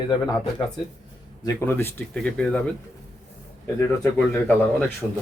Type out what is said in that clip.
যাবেন হাতের কাছে, যে কোনো ডিস্ট্রিক্ট থেকে পেয়ে যাবেন। এই যেটা হচ্ছে গোল্ডেন কালার, অনেক সুন্দর।